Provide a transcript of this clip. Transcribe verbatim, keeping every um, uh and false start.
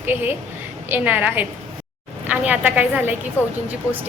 हे येणार आहेत. आणि आता काय झालं आहे की फौजींची पोस्टिंग.